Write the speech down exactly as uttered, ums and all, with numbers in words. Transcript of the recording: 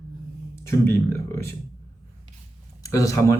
준비입니다, 그것이. 그래서 사모님.